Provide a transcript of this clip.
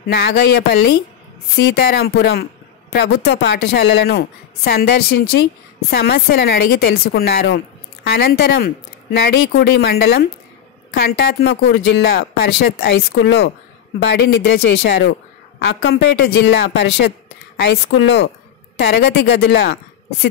నాగయ్యపల్లి, సీతారాంపురం ప్రభుత్వ పాఠశాలలను సందర్శించి సమస్యలను అడిగి తెలుసుకున్నారు. అనంతరం నడికుడి మండలం కంఠాత్మకూరు జిల్లా పరిషత్ హైస్కూల్లో బడి నిద్ర చేశారు. అక్కంపేట జిల్లా పరిషత్ హైస్కూల్లో తరగతి గదుల